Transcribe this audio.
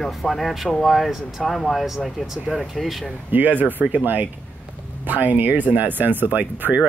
Financial wise and time wise, like it's a dedication. You guys are freaking like pioneers in that sense with like